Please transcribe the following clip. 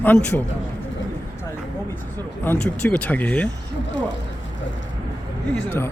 안축 찍어차기. 자,